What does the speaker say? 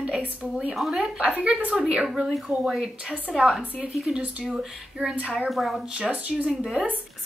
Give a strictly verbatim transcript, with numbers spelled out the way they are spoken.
A spoolie on it. I figured this would be a really cool way to test it out and see if you can just do your entire brow just using this.